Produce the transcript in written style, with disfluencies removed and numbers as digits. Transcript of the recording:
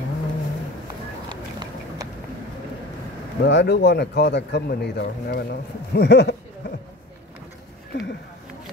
But I do want to call that company though, never know.